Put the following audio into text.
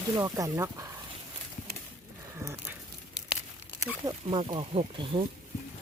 ที่รอกันเนาะ มันคือมาออกหกเถอะฮะ